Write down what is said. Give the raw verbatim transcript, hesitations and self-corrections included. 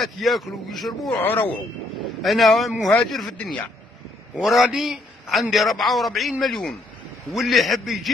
ياكلوا ويشربوا ويروحوا. أنا مهاجر في الدنيا وراني عندي أربعة وأربعين مليون، واللي يحب يجي.